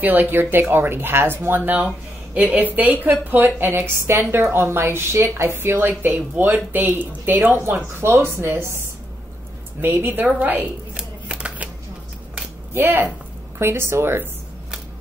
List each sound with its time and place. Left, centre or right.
0.0 s a woman's voice: right
2.3 s a woman's voice: right
10.2 s shuffling cards: right
12.7 s a woman's voice: right